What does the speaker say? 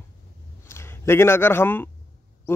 लेकिन अगर हम